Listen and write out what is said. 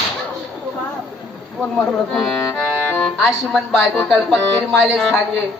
कोण मरलं कोण? अशी मन बायको कल्पक तरी माले सांगे.